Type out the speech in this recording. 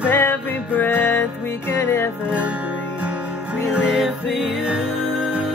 Every breath we could ever breathe, we live for you.